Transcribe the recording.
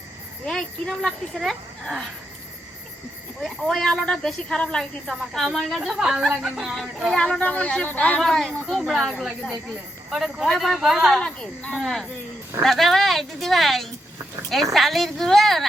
এই কিরম লাগতেছে রে? ওই আলোটা বেশি খারাপ লাগে কিন্তু আমার কাছে। আমার কাছে ভালো লাগে না। ওই আলোটা আমার সে ভয় ভয়, খুব রাগ লাগে দেখলে। ভয় ভয় ভয় ভয় লাগে। দাদা ভাই, দিদি ভাই, এই চালের গুঁড়ো।